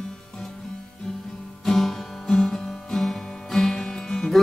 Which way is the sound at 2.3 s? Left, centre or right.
Centre.